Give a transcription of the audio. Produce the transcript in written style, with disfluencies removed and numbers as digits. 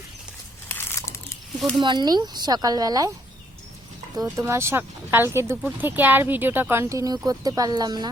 Good morning সকালবেলায়। তো তোমার কালকে দুপুর থেকে আর ভিডিওটা কন্টিনিউ করতে পারলাম না।